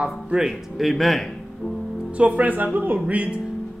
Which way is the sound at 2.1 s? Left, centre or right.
Right.